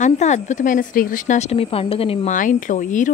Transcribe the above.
అంత అద్భుతమైన శ్రీకృష్ణాష్టమి పండుగని మా ఇంట్లో ఈ